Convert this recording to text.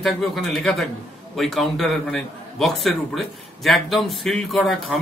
থাকবে, ওখানে লেখা থাকবে ওই কাউন্টারের মানে বক্সের উপরে যে একদম সিল করা খাম।